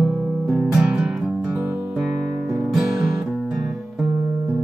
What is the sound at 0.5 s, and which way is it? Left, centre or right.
Music, centre.